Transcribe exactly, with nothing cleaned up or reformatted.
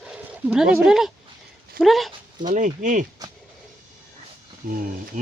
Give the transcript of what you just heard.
Bunali, bunali. Bunali. Nali, eh. Hmm.